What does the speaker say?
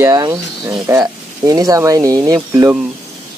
Yang nah, kayak ini sama ini belum.